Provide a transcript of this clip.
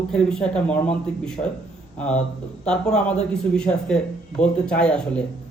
দুঃখের বিষয়, একটা মর্মান্তিক বিষয়। তারপর আমাদের কিছু বিষয় আজকে বলতে চাই আসলে।